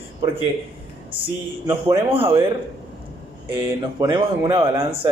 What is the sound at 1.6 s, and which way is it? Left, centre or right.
Speech, centre.